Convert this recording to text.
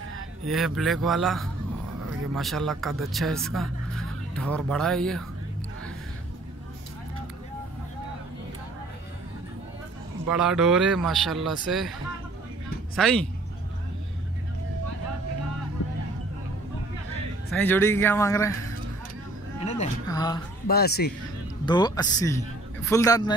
ये है ब्लैक वाला और ये माशाल्लाह कद अच्छा है इसका, ढोर बड़ा है, ये बड़ा ढोर है माशाल्लाह से। सही सही जोड़ी की क्या मांग रहे हैं? हाँ 280। 280 फुल दांत में।